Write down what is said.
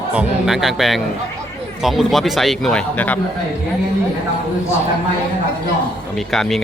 ของหนังกลางแปลง ของอุทุมพรพิสัยอีกหน่วยนะครับ มีการมี